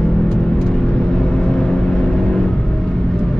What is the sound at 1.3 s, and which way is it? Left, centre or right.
Vehicle, centre.